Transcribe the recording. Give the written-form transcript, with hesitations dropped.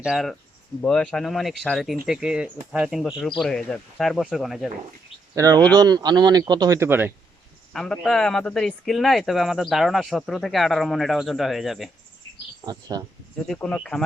এটার বয়স আনুমানিক 3.5 থেকে 3.5 বছরের উপরে হয়ে যাবে, 4 বছর গণা যাবে। এটার ওজন আনুমানিক কত হইতে পারে? আমরা তো আমাদের স্কিল নাই, তবে আমাদের ধারণা 17 থেকে 18 মণ এটা ওজনটা হয়ে যাবে। আচ্ছা। যদি কোনো খামার।